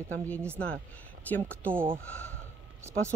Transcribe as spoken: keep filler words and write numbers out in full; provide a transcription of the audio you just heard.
Там, я не знаю, тем, кто способен.